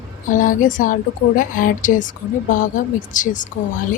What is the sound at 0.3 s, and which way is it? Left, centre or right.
Speech, left.